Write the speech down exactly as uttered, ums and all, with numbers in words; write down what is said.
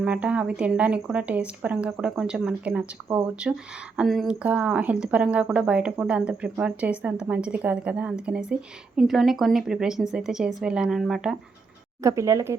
అనమాట. అవి తినడానికి కూడా టేస్ట్ పరంగా కూడా కొంచెం మనకి నచ్చకపోవచ్చు. ఇంకా హెల్త్ పరంగా కూడా బయట ఫుడ్ అంత ప్రిపేర్ చేస్తే అంత మంచిది కాదు కదా. అందుకనేసి ఇంట్లోనే కొన్ని ప్రిపరేషన్స్ అయితే చేసి వెళ్ళాను అనమాట. ఇంకా పిల్లలకి.